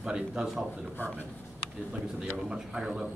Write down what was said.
But it does help the department. Like I said, they have a much higher level.